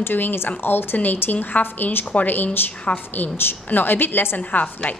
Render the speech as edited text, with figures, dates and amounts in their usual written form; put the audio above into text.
Doing is I'm alternating half inch, quarter inch, half inch. No, a bit less than half, like.